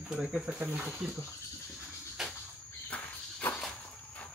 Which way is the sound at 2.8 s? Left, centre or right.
Left.